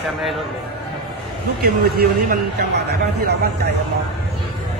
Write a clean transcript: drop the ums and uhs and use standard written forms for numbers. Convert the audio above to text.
แทบไม่ได้ลดเลย ลูกเกมบนเวทีวันนี้มันจังหวะไหนบ้างที่เรามั่นใจครับน้อง